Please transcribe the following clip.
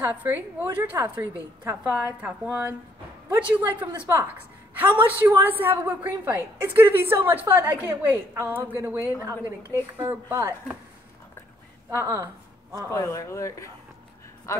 Top three? What would your top three be? Top five, top one? What'd you like from this box? How much do you want us to have a whipped cream fight? It's going to be so much fun. I can't wait. Oh, I'm going to win. I'm going to kick her butt. I'm going to win. Uh-uh. Uh-uh. Spoiler alert.